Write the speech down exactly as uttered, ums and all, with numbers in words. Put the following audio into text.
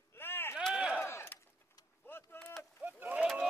Le! Le! Botok! Botok!